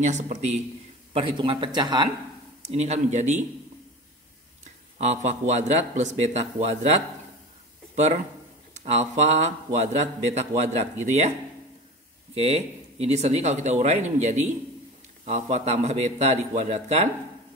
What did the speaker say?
Seperti perhitungan pecahan, ini akan menjadi alfa kuadrat plus beta kuadrat per alfa kuadrat beta kuadrat gitu ya. Oke, ini sendiri kalau kita urai ini menjadi alfa tambah beta dikuadratkan.